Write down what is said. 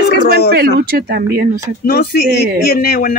Es que es buen peluche también, o sea, No, sí, y tiene buena.